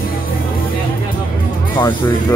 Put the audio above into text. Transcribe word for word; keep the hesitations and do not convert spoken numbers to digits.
Pine Tree.